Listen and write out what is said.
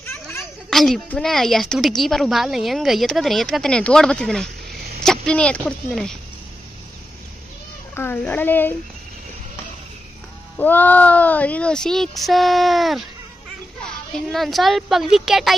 ಅಲ್ಲಿ ಪುನಃ ಎಷ್ಟು ಕೀಪರು ಬಾಲ್ನ ಹೆಂಗೆ ಎತ್ಕತಾನೆ ಎತ್ಕತಾನೆ ಅಂತ ಓಡ್ ಬರ್ತಿದ್ದಾನೆ, ಚಪ್ಪಲಿನೇ ಎತ್ಕೊಡ್ತಿದ್ದಾನೆ. ನೋಡಲೇ, ಓ ಇದು ಸಿಕ್ಸರ್, ಇನ್ನೊಂದು ಸ್ವಲ್ಪ ವಿಕೆಟ್.